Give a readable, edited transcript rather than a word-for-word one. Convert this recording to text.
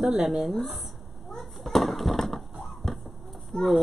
The lemons. Roll.